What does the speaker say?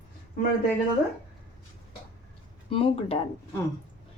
നമ്മളെടുത്തേക്കുന്നത് Moog dal.